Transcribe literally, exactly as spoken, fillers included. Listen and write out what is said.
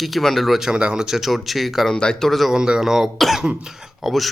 কী কী bundle রয়েছে আমি দেখানোর চেষ্টা করছি, কারণ দায়িত্বটা যখন দেখানো অবশ্যই।